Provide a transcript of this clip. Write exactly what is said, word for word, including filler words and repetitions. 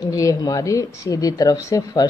ये हमारी सीधी तरफ से फर्स्ट।